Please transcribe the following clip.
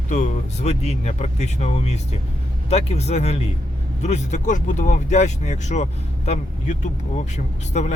З водіння практично у місті, так і взагалі. Друзі, також буду вам вдячний, якщо там YouTube, в общем, вставляє.